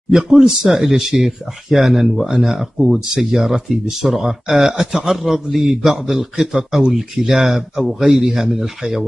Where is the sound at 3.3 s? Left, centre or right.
Centre.